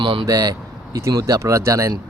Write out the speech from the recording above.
দেয় ইতিমধ্যে আপনারা জানেন।